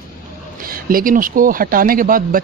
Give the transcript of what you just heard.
लेकिन उसको हटाने के बाद।